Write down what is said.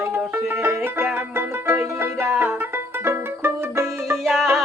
বয়সে কেমন কইরা দুঃখ দিয়া।